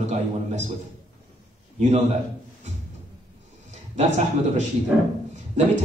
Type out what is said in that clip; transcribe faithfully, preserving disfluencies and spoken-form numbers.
A guy you want to mess with. You know that. That's Ahmad al-Rashidi. Let me